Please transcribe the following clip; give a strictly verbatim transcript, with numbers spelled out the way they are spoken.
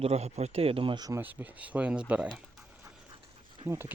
Дороги пройти, я думаю, що ми собі своє не збираємо. Ну, такі.